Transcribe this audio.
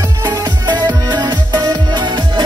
(no speech)